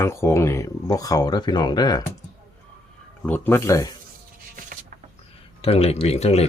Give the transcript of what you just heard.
างโค้งนี่บ่เข้าเด้อพี่น้องเด้อ หลุดหมดเลย ทั้งเลขวิ่งทั้งเลข